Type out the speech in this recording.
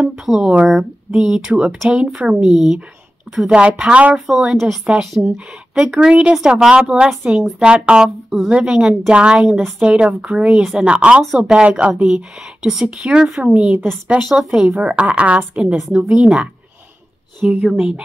Implore thee to obtain for me, through thy powerful intercession, the greatest of all blessings, that of living and dying in the state of grace, and I also beg of thee to secure for me the special favor I ask in this novena. Here you may.